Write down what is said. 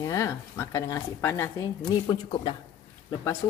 Ya, makan dengan nasi panas ni. Ni pun cukup dah. Lepas tu.